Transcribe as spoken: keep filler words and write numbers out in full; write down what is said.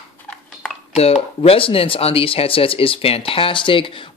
The resonance on these headsets is fantastic.